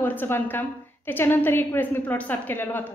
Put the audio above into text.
वरचं बांधकाम, त्याच्यानंतर एक वेळेस मी प्लॉट साफ केलेला होता.